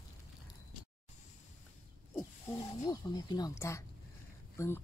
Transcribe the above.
โอ้โห พ่อแม่พี่น้องจ้า เบิ่ง